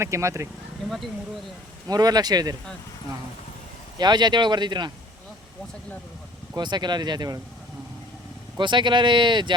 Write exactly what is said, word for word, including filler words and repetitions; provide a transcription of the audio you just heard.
ಕಿಮ್ಮತ್ತು ರೀ? ಕಿಮ್ಮತ್ತಿಗೆ ಮೂರುವರೆ. ಮೂರುವರೆ ಲಕ್ಷ ಹೇಳಿದಿರಿ. ಹಾಂ. ಹಾಂ ಹಾಂ ಯಾವ ಜಾತಿ ಒಳಗೆ ಬರ್ತೈತ್ರಿ ಅಣ್ಣ? ಕೋಸ ಕಿಲಾರಿ. ಕೋಸ ಕಿಲಾರಿ ಜಾತಿ ಒಳಗೆ. ಹಾಂ, ಕೋಸ ಕಿಲಾರಿ.